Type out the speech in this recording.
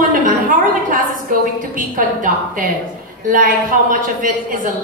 Naman, how are the classes going to be conducted? Like, how much of it is a